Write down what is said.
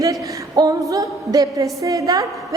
Omzu deprese eder.